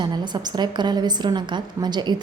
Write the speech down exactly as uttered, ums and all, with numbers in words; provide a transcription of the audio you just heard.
चॅनलला सबस्क्राईब करायला विसरू नका, म्हणजे.